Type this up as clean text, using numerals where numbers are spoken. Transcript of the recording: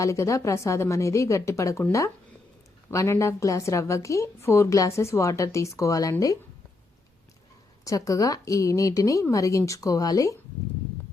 కదా, ప్రసాదం అనేది గట్టి పడకుండా 1.5 గ్లాస్ రవ్వకి 4 గ్లాసెస్ వాటర్ తీసుకోవాలండి. చక్కగా ఈ నీటిని మరిగించుకోవాలి.